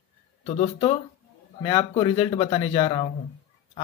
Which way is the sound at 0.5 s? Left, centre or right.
Left.